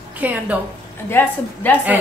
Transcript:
Candle. That's a.